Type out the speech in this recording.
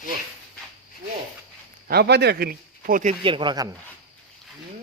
เอาไปเดี๋ยวขึ้นโพเทมเกียนคนละคัน